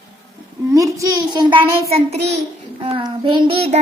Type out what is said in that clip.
मिरची, शेंगदाणे, संत्री, भेंडी.